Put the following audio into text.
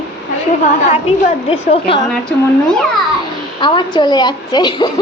Soha, happy birthday Soha. কেমন আছো মন্নু? আমার চলে যাচ্ছে।